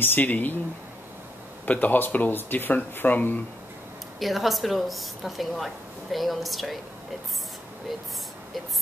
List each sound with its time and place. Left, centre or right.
0.0 s speech: left
1.7 s speech: left
4.2 s a woman's voice: centre